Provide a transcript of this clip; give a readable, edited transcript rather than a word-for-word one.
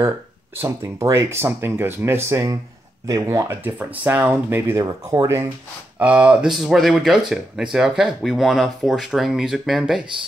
Something breaks, something goes missing, they want a different sound, maybe they're recording. This is where they would go to. And they say, okay, we want a 4-string Musicman bass.